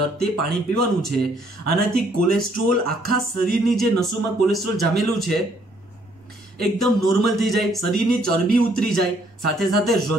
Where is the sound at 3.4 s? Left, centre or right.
Centre.